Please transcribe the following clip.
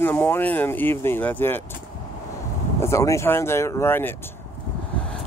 In the morning and evening, that's it. That's the only time they run it.